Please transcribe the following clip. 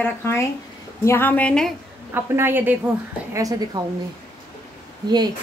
खाएं। यहाँ मैंने अपना ये देखो ऐसे दिखाऊंगी, ये।